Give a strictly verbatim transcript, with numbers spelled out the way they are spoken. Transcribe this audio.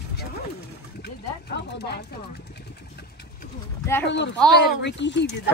Did that. I'll hold that. That little ball, Ricky. He did that.